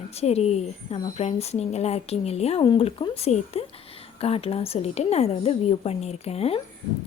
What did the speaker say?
சரி, நம்ம ஃப்ரெண்ட்ஸ் நீங்கள்லாம் இருக்கீங்க இல்லையா, உங்களுக்கும் சேர்த்து காட்டலாம் சொல்லிவிட்டு நான் இதை வந்து வியூ பண்ணியிருக்கேன்.